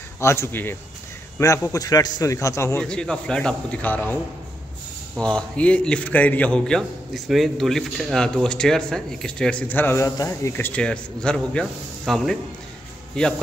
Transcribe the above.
आ चुकी है। मैं आपको कुछ फ्लैट्स इसमें दिखाता हूँ। का फ्लैट आपको दिखा रहा हूँ। ये लिफ्ट का एरिया हो गया, इसमें दो स्टेयर्स हैं, एक स्टेयर्स इधर आ जाता है, एक स्टेयर्स उधर हो गया सामने। ये आपका।